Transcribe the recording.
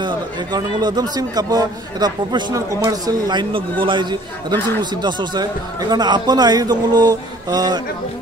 Eikarone ngolu édémsin kapé eta professional commercial line lo gíbolaiji, édémsin ngolu sinta sorsa. Eikarone appíng ayirdo ngolu